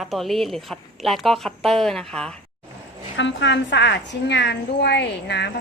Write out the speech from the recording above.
ตัวรีดหรือและก็คัตเตอร์นะคะ ทำความสะอาดชิ้นงานด้วยน้ำ